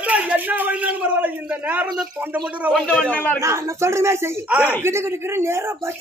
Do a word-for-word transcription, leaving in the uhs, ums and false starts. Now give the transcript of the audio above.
என்ன வேணாலும் பரவாயில்ல, இந்த நேரம் இந்த தொண்டை மட்டும் தொண்டை நல்லா இருக்கு. நான் சொல்ற மாதிரி செய். கிட்ட கிட்ட கிட்ட நேரா பஸ்.